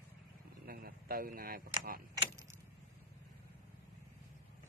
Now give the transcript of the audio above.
មិនដឹងថាទៅណាឯប្រកប។